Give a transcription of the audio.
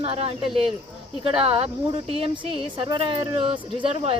అంటే లేదు. ఇక్కడ 3 TMC Servarayalu reservoir.